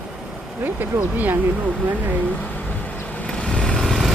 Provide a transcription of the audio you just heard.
เฮ้ยเป็นรูปที่อย่างนี้รูปเหมือนเลย